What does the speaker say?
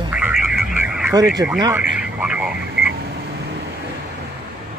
Footage. If not,